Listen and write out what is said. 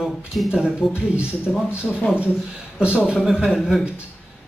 Och tittade på priset. Det var inte så farligt. Jag sa för mig själv högt.